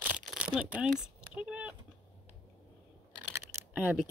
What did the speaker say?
Look, guys, check it out. I gotta be